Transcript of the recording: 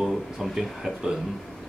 Something happened.